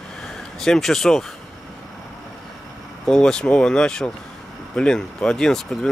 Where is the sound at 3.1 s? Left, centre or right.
Centre.